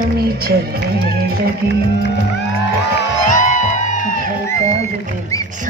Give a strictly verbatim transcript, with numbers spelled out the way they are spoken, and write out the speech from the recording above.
चलने लगी, धड़का ये दिल।